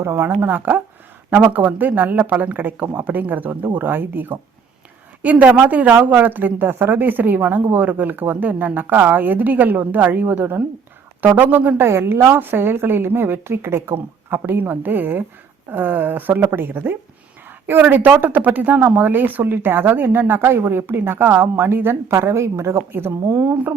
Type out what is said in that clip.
வணங்கினாக்கா நமக்கு வந்து நல்ல பலன் கிடைக்கும் அப்படிங்கிறது வந்து ஒரு ஐதீகம். இந்த மாதிரி ராகு காலத்தில் இந்த சரபேஸ்வரி வணங்குபவர்களுக்கு வந்து என்னன்னாக்கா எதிரிகள் வந்து அழிவதுடன் தொடங்குகின்ற எல்லா செயல்களிலுமே வெற்றி கிடைக்கும் அப்படின்னு வந்து சொல்லப்படுகிறது. இவருடைய தோற்றத்தை பற்றி தான் நான் முதலே சொல்லிட்டேன். அதாவது என்னன்னாக்கா இவர் எப்படின்னாக்கா மனிதன், பறவை, மிருகம் இது மூன்றும்.